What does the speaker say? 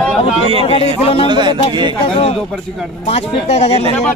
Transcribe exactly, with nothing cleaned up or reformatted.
अब ट्रैक्टर गाड़ी के खिलौना में बोले दस फीट का तो पाँच फीट का एक हजार ले।